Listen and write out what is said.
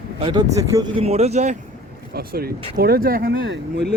আর এটা যে কেউ যদি মরে যায়, সরি, পড়ে যায় এখানে মরলে।